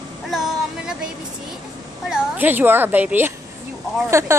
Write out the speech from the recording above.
Hello, I'm in a baby seat. Hello. Because you are a baby. You are a baby.